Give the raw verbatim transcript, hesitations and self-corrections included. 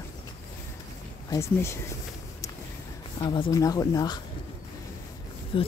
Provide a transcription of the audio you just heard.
Weiß nicht. Aber so nach und nach wird